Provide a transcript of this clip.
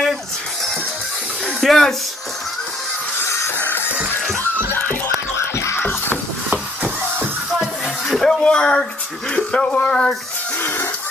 Yes! It worked! It worked!